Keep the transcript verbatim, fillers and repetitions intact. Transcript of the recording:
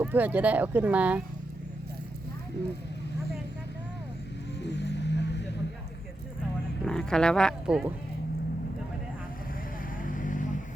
เพื่อจะได้เอาขึ้นมา อืม มาคารวะปู่